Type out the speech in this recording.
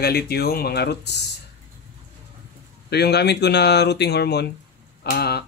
Galit yung mga roots. So yung gamit ko na rooting hormone,